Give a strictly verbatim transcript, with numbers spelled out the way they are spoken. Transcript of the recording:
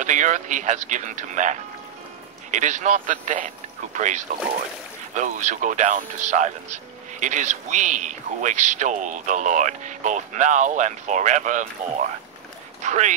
But the earth he has given to man. It is not the dead who praise the Lord, those who go down to silence. It is we who extol the Lord, both now and forevermore. Praise.